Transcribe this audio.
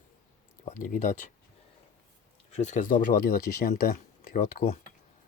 Ładnie widać. Wszystko jest dobrze, ładnie zaciśnięte w środku.